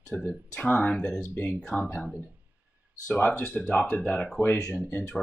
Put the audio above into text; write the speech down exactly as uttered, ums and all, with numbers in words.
to the time that is being compounded. So I've just adopted that equation into our